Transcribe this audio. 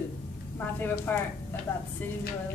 My favorite part about the city of New Orleans.